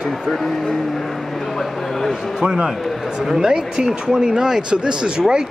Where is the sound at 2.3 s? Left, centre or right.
Centre.